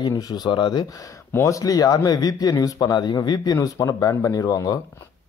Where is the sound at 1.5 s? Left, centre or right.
Left.